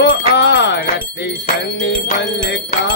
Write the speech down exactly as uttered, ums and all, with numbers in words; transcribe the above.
आरती शनि बल का।